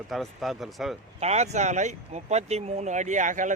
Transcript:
தார் சார்? தார் சாலை 33 அடி அகல.